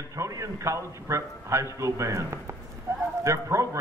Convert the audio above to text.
Antonian College Prep High School Band. Their program.